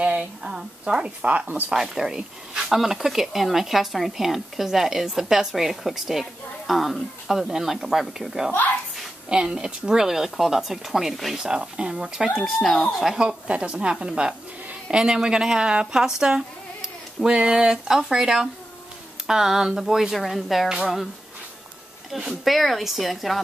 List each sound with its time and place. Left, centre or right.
0.0 s speech: right
1.2 s speech: right
1.7 s a woman's voice: centre
9.3 s a woman's voice: centre
12.4 s speech: centre
13.5 s a woman's voice: right
16.2 s a sound: centre
17.5 s a woman's voice: centre
22.3 s speech: centre